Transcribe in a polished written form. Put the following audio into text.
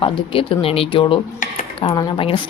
പതുക്കെ തിന്ന് എണീക്കുള്ളൂ. കാരണം ഞാൻ ഭയങ്കര.